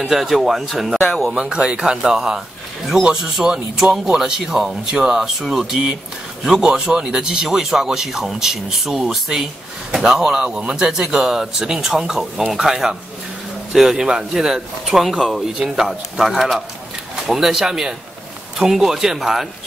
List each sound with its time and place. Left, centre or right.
0.0 s speech: centre
1.3 s speech: centre